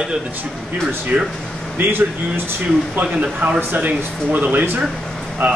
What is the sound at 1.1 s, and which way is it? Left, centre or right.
Speech, right.